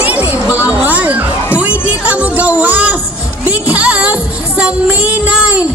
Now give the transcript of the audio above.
Dili bawal. Pwede ta mo gawas because sa May 9.